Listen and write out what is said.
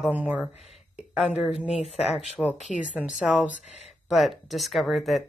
Were underneath the actual keys themselves, but discovered that